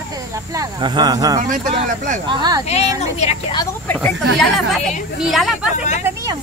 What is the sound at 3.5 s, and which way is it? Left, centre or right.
Speech, centre.